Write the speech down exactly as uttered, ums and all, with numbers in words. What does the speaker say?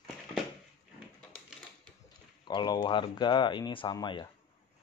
Kalau harga ini sama ya.